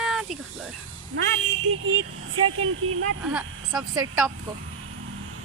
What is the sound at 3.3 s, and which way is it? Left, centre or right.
Speech, centre.